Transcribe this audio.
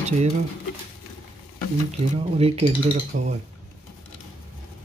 चेहरा, एक ये रहा और एक कैंडल रखा हुआ है।